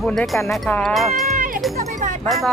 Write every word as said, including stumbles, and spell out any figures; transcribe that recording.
บุญด้วยกันนะคะ เดี๋ยวพี่จะ bye bye บ๊ายบาย.